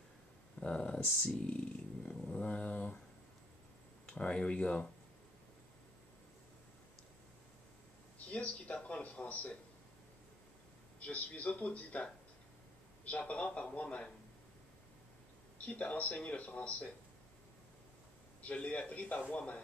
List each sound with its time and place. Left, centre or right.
0.6 s speech: centre
2.0 s a sound: left
4.0 s speech: left
8.3 s a man's voice: left
11.0 s a man's voice: left
15.5 s a man's voice: left
18.4 s a man's voice: left